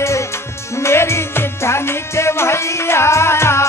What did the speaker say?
मेरी जिठानी के भैया।